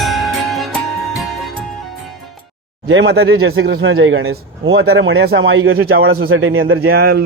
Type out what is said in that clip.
જય માતાજી, જય શ્રી કૃષ્ણ, જય ગણેશ. હું અત્યારે મણિયાસામાં આવી ગયો છું, ચાવાળા સોસાયટીની અંદર, જ્યાં.